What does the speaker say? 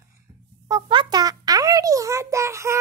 Well, what the? I already had that hat.